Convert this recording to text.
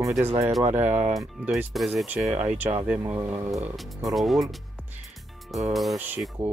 Cum vedeți, la eroarea 12 aici avem RO-ul și cu